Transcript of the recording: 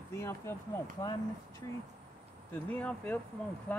Leon Phelps want to climb this tree? Does Leon Phelps want to climb?